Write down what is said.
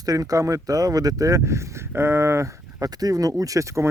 Сторінками та ведете активну участь в коментарях.